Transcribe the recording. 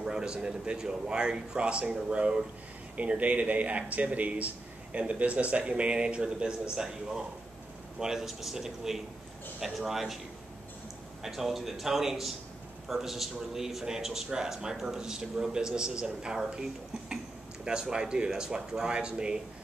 Road as an individual? Why are you crossing the road in your day-to-day activities and the business that you manage or the business that you own? What is it specifically that drives you? I told you that Tony's purpose is to relieve financial stress. My purpose is to grow businesses and empower people. That's what I do. That's what drives me.